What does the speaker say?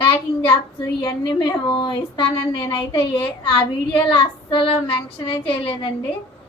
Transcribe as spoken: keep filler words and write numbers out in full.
Packing jobs ఇవన్నీ మేము ఇస్తానని నేనైతే ఏ ఆ వీడియోలో అస్సలు మెన్షనే చేయలేదండి.